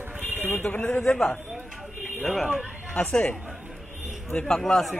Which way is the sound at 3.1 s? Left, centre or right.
Left.